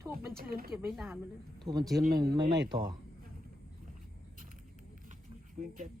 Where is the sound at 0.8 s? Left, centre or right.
Centre.